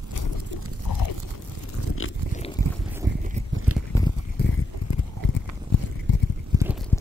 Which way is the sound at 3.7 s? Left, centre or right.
Right.